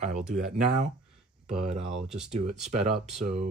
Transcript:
I will do that now, but I'll just do it sped up so